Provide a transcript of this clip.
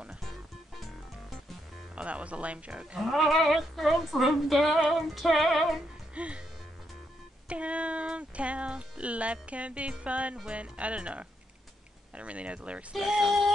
Oh, that was a lame joke. I come from downtown. Downtown, life can be fun when... I don't know. I don't really know the lyrics to that song.